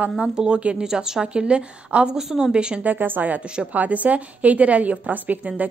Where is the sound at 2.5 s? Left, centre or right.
Right.